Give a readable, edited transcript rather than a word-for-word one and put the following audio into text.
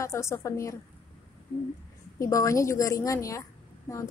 Atau souvenir. Di bawahnya juga ringan ya. Nah, untuk